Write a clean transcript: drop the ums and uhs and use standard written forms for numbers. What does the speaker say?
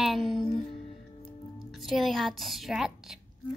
And it's really hard to stretch.